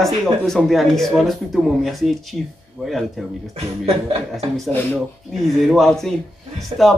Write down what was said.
I say up to something and he swallow speak to mommy. I say, Chief, why you gotta tell me? Just tell me. You know? I say, Mr. No, please, you know, I'll say, stop.